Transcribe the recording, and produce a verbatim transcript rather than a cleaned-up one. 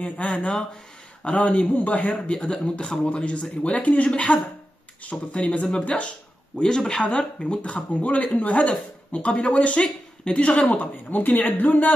أنا راني منبهر بأداء المنتخب الوطني الجزائري، ولكن يجب الحذر. الشوط الثاني مازال ما بداش، ويجب الحذر من منتخب أنغولا لأنه هدف مقابل ولا شيء، نتيجة غير مطمئنة، ممكن يعدلوا لنا.